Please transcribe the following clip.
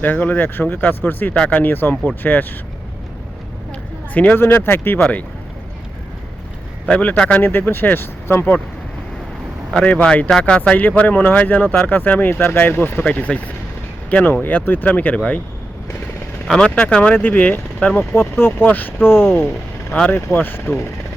দেখা গেলো যে একসঙ্গে কাজ করছি, টাকা নিয়ে চম্পট শেষ। সিনিয়র জুনিয়র থাকতেই পারে, তাই বলে টাকা নিয়ে দেখবেন শেষ চম্পট। আরে ভাই, টাকা চাইলে পরে মনে হয় যেন তার কাছে আমি তার গায়ের গোস্ত কাইটে চাইছি। কেন এত ইতরামি করে ভাই? আমার টাকা আমারে দিবে, তার কত কষ্ট, আরে কষ্ট।